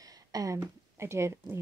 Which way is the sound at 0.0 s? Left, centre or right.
Right.